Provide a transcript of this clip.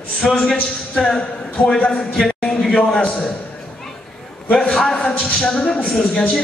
So'zga chiqibdi to'yda kelin dugonasi. Va har xil chiqishadida bu so'zgachi.